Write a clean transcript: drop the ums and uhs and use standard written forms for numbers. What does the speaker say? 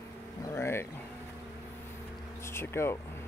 All right, let's check out.